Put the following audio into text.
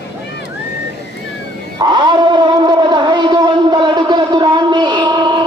6వ రౌండ్ 1500 అడుగుల దూరాన్ని.